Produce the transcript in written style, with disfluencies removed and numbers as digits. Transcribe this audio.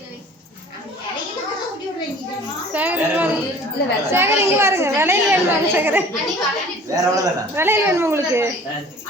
சேகர் இங்க பாருங்க. சேகர் இங்க பாருங்க. வளையல் வேணுமாங்க சேகர்? வேற அவ்வளவுதானா? வளையல் வேணுமா உங்களுக்கு?